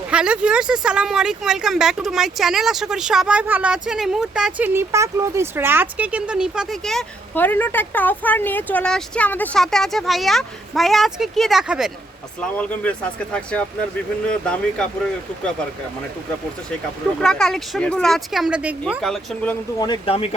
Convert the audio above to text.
Hello viewers, আসসালামু আলাইকুম, welcome back to my channel. আশা করি সবাই ভালো আছেন। এই মুহূর্তে আছে নিপা ক্লথ স্টোরে। আজকে কিন্তু নিপা থেকে হরিলুট একটা অফার নিয়ে চলে আসছি। আমাদের সাথে আছে ভাইয়া। ভাইয়া, আজকে কি দেখাবেন? আসসালামু আলাইকুম ভিউয়ার্স, আজকে থাকছে আপনার বিভিন্ন দামি কাপড়ের টুকরা, মানে টুকরা পড়ছে সেই কাপড়ের টুকরা কালেকশনগুলো আজকে আমরা দেখব। এই কালেকশনগুলো কিন্তু অনেক দামি।